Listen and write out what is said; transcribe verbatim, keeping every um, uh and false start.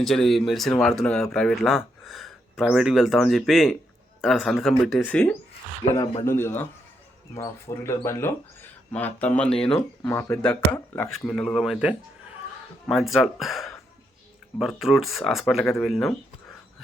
నుంచి మెడిసిన్ వాడుతున్నా కదా ప్రైవేట్లో, ప్రైవేట్కి వెళ్తామని చెప్పి సంతకం పెట్టేసి, ఇక నా బండి ఉంది కదా, మా ఫోర్ వీలర్ బండిలో మా అత్తమ్మ, నేను, మా పెద్దక్క లక్ష్మి నలుగురం అయితే మంచిర్యాల భరత్ రూట్స్ హాస్పిటల్కి అయితే వెళ్ళినాం.